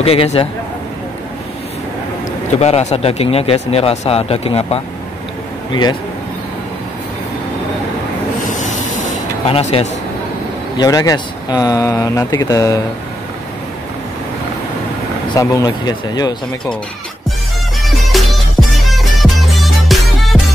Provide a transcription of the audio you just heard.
Oke guys ya. Coba rasa dagingnya guys. Ini rasa daging apa? Ini guys. Panas guys. Ya udah guys, nanti kita sambung lagi guys ya. Yuk, assalamualaikum.